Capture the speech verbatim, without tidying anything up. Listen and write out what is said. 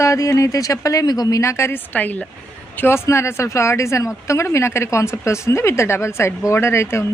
అని అయితే చెప్పలేము. మీకు మీనాకరీ స్టైల్ చూస్తున్నారు. అసలు ఫ్లవర్ డిజైన్ మొత్తం కూడా మీనాకరీ కాన్సెప్ట్ వస్తుంది. With double side border అయితే ఉంది.